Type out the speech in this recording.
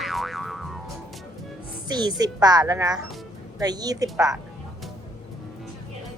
40 บาทแล้วนะเหลือ20 บาท